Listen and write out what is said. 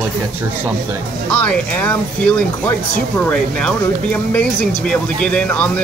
Or something. I am feeling quite super right now, and it would be amazing to be able to get in on